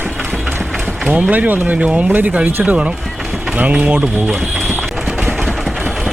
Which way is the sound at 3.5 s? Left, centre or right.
Right.